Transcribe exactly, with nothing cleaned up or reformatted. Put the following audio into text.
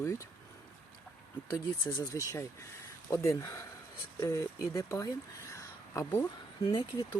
Тоді це зазвичай один іде пагін, або не квітує.